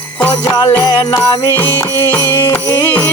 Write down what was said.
ও জলে নামি।